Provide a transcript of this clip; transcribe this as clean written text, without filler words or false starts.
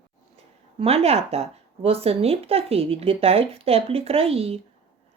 Малята, восени птахи відлітають в теплі краї.